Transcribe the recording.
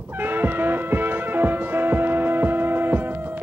(no speech)